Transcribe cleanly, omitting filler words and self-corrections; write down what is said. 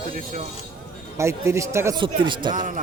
35 টাকা, 36 টাকা।